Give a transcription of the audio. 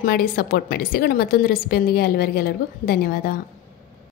ಮಾಡಿ, ಸಪೋರ್ಟ್ ಮಾಡಿ. ಸಿಗೋಣ ಮತ್ತೊಂದು ರೆಸಿಪಿಯೊಂದಿಗೆ. ಅಲ್ಲಿವರೆಗೆ ಎಲ್ಲರಿಗೂ ಧನ್ಯವಾದ.